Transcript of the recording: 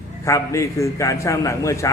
ครับนี่คือการชั่งน้ำหนักเมื่อเช้า